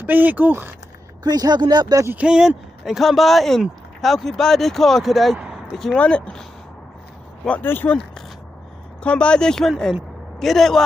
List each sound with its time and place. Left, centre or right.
0.0 s speech: right
1.2 s speech: right
2.1 s speech: centre
2.8 s speech: centre
5.9 s speech: centre
7.6 s speech: left
9.0 s speech: centre